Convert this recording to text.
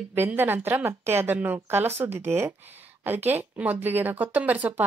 ಬೆಂದ ನಂತರ ಮತ್ತೆ ಅದನ್ನು ಕಲಸುದಿದೆ. ಅದಕ್ಕೆ ಮೊದಲಿಗೆ ನಾವು ಕೊತ್ತಂಬರಿ ಸೊಪ್ಪು.